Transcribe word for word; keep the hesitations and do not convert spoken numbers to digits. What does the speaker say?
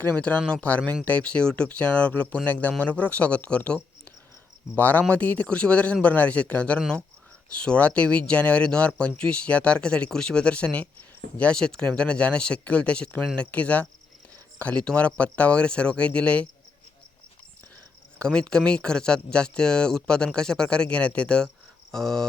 मित्रांनो, farming types YouTube चॅनलवर आपलं पुन्हा एकदा मनपूर्वक स्वागत करतो. बारामती इथे कृषी प्रदर्शन भरणारे शेतकरी मित्रांनो, सोळा ते वीस जानेवारी दोन हजार पंचवीस या तारखेसाठी कृषी प्रदर्शन आहे. ज्या शेतकरी मित्रांनो जाणं शक्य होईल त्या शेतकऱ्यांनी नक्की जा. खाली तुम्हाला पत्ता वगैरे सर्व काही दिलं आहे. कमीत कमी खर्चात जास्त उत्पादन कशा प्रकारे घेण्यात येतं.